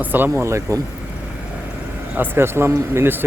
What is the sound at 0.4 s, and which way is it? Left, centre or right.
Speech, right.